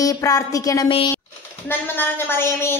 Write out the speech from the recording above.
പ്രാർത്ഥിക്കണമേ. നന്മ നിറഞ്ഞ മറിയമേ.